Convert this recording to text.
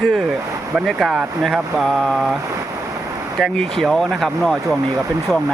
คือบรรยากาศนะครับ แกงอีเขียวนะครับเนอช่วงนี้ก็เป็นช่วง